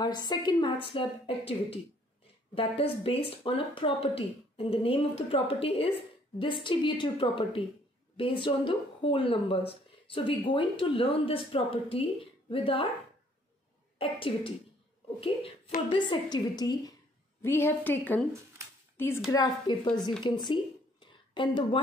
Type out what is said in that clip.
Our second MathsLab activity that is based on a property, and the name of the property is distributive property based on the whole numbers. So we're going to learn this property with our activity. Okay, for this activity we have taken these graph papers, you can see, and the one